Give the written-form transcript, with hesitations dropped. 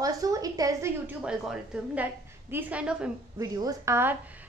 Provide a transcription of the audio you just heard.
Also, it tells the YouTube algorithm that these kind of videos are